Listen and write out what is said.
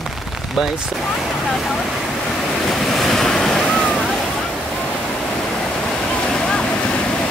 Bye.